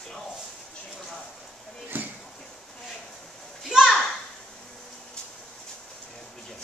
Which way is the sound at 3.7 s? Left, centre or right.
Right.